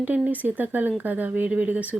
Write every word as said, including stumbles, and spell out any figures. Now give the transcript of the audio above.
ఏంటండి, శీతాకాలం కదా, వేడివేడిగా సూప్.